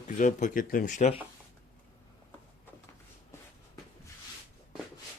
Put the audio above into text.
Güzel paketlemişler.